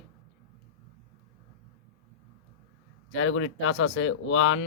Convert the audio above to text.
4 গুটি টাচ আছে, 1।